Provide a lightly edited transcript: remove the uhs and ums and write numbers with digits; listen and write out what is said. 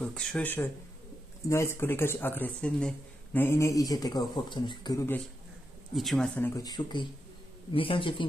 Krzyczy, no jest jakiś agresywny, no i nie idzie tego chłopca na lubić i trzyma za niego kciuki. Niech wam się film.